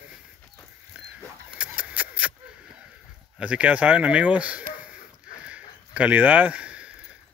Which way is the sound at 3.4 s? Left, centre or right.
Centre.